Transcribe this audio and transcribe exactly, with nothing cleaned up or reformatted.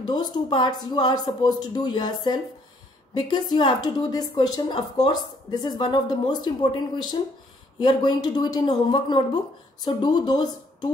Those two parts you are supposed to do yourself, because you have to do this question. Of course, this is one of the most important question. You are going to do it in a homework notebook. So do those two.